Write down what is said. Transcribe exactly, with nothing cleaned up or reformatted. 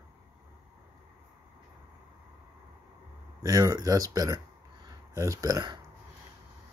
There, that's better. That's better.